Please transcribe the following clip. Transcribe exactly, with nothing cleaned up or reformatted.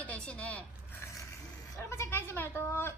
대신에 얼마 전까지만 해도.